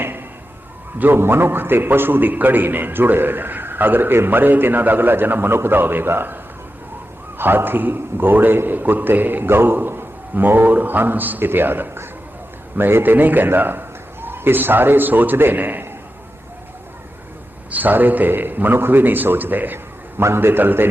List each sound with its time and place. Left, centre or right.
0.9 s a man's voice: right
17.7 s a man's voice: right